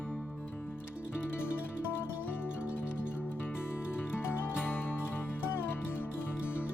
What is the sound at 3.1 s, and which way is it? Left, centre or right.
Music, left.